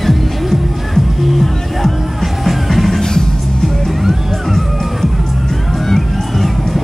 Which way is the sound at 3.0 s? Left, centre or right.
Centre.